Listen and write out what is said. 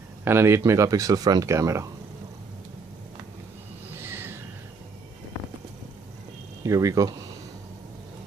And an 8 megapixel front camera. Here we go.